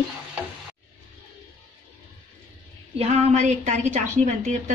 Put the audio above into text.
यहाँ हमारी एक तार की चाशनी बनती है, जब तक।